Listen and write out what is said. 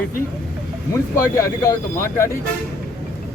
Municipality అధికారులతో మాట్లాడి.